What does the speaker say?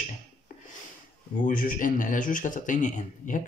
N، و جوج n على جوج كتعطيني n، ياك؟